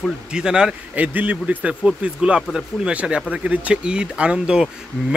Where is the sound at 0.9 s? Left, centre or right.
Right.